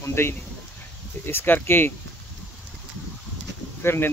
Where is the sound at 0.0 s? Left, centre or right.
Left.